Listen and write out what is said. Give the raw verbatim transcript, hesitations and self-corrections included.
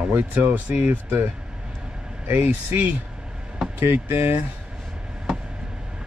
Wait till see if the A C kicked in.